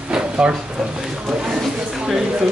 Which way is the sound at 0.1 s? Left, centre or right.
Right.